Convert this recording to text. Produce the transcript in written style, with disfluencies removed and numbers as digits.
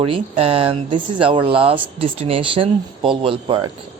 And this is our last destination, Polwel Park.